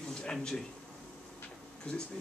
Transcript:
Equal to mg, because it's